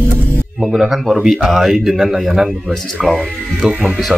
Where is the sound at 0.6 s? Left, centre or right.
Centre.